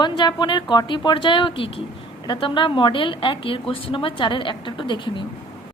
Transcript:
জীবনযাপনের কটি পর্যায়েও কী কী, এটা তোমরা মডেল 1-এর কোশ্চেন নম্বর 4-এর একটা একটু দেখে নিও।